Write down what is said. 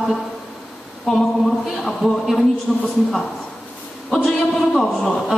Помахом руки або іронічно посміхатися. Отже, я продовжу.